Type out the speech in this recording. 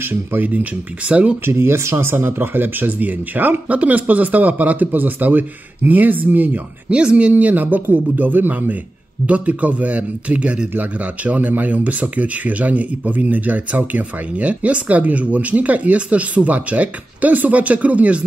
Pojedynczym pikselu, czyli jest szansa na trochę lepsze zdjęcia. Natomiast pozostałe aparaty pozostały niezmienione. Niezmiennie na boku obudowy mamy dotykowe triggery dla graczy. One mają wysokie odświeżanie i powinny działać całkiem fajnie. Jest klawisz włącznika i jest też suwaczek. Ten suwaczek również